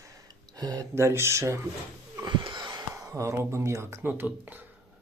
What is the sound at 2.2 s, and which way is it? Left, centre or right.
Wheeze, right.